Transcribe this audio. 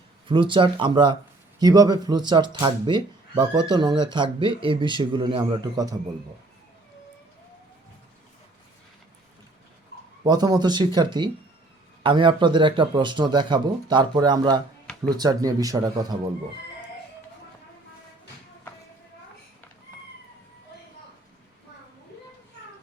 Flowchart আমরা কিভাবে flowchart থাকবে বা কত নংয়ে থাকবে এই বিষয়গুলো নিয়ে আমরা একটু কথা বলবো। প্রথমত শিক্ষার্থী, আমি আপনাদের একটা প্রশ্ন দেখাবো, তারপরে আমরা ফ্লোচার্ট নিয়ে বিষয়টা কথা বলবো।